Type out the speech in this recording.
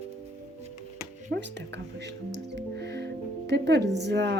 Ось така вийшла у нас. Тепер за